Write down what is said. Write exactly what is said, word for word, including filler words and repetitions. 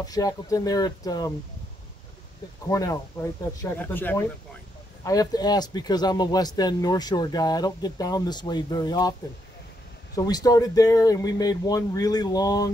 Shackleton there at, um, at Cornell, right? That's Shackleton, Yep, Shackleton Point. Point. I have to ask because I'm a West End North Shore guy. I don't get down this way very often. So we started there and we made one really long